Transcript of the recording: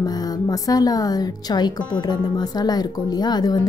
மசாலா சாய்க்கு போடுற அந்த மசாலா இருக்கும் இல்லையா, அது வந்து.